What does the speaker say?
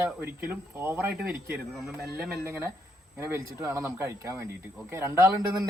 ഒരിക്കലും ഓവറായിട്ട് വലിക്കരുത്. നമ്മൾ മെല്ലെ മെല്ലെ ഇങ്ങനെ ഇങ്ങനെ വലിച്ചിട്ട് വേണം നമുക്ക് കഴിക്കാൻ വേണ്ടിയിട്ട്. ഓക്കെ, രണ്ടാളുണ്ടെന്നുണ്ടെങ്കിൽ.